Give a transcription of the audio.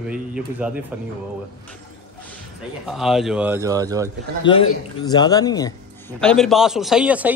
भाई ये कुछ ज़्यादा फनी हुआ हुआ है। आ जाओ आ जाओ आ जाओ, ये ज़्यादा नहीं है। अरे मेरी बात सुन, सही है सही।